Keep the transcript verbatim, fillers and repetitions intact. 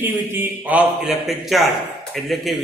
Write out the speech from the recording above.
Of electric charge એટલે કે.